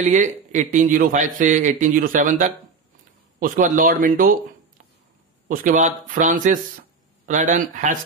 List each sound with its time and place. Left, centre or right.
0.0 s a man's voice: right
5.5 s a man's voice: right